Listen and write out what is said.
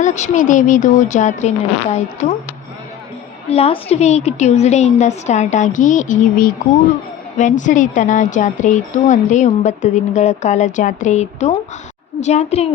ಲಕ್ಷ್ಮೀ ದೇವಿದು ಜಾತ್ರೆ ನಡೀತಾ ಇತ್ತು. ಲಾಸ್ಟ್ ವೀಕ್ ಟ್ಯೂಸ್ಡೇಯಿಂದ ಸ್ಟಾರ್ಟ್ ಆಗಿ ಈ ವೀಕು ವೆನ್ಸ್ಡೇ ತನಕ ಜಾತ್ರೆ ಇತ್ತು. ಅಂದರೆ 9 ದಿನಗಳ ಕಾಲ ಜಾತ್ರೆ ಇತ್ತು. ಜಾತ್ರೆ.